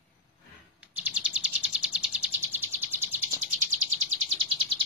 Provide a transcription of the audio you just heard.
(no speech)